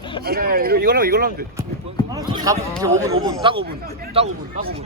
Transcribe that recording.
아니, 이걸로 하면 돼. 4분, 5분, 5분, 딱 5분, 딱 5분, 딱 5분.